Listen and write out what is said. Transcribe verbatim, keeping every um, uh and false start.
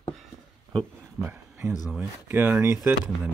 Oh, my hand's in the way. Get underneath it and then